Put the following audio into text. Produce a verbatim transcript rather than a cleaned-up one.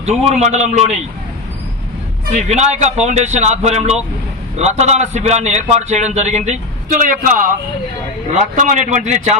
దువ్వూరు మండలంలోని శ్రీ వినాయక ఫౌండేషన్ ఆధ్వర్యంలో రక్తదాన శిబిరాన్ని ఏర్పాటు చేయడం జరిగింది. వ్యక్తుల యొక్క రక్తం అనేటువంటిది చాలా.